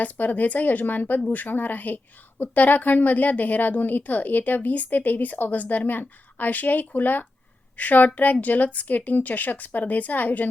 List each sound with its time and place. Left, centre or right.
0.0 s a woman's voice: left